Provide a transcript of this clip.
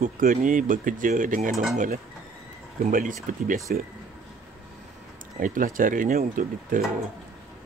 Cooker ni bekerja dengan normal, kembali seperti biasa. Itulah caranya untuk kita.